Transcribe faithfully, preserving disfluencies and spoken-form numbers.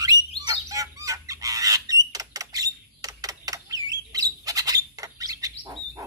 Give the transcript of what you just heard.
(no speech)